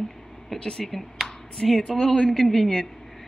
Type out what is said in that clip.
But just so you can see, it's a little inconvenient.